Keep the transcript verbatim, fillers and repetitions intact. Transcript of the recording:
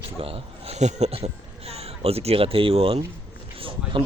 가 어저께가 day one. 한.